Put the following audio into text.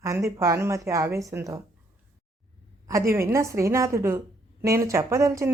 అంది భానుమతి ఆవేశంతో. అది విన్న శ్రీనాథుడు, నేను చెప్పదలిచింది.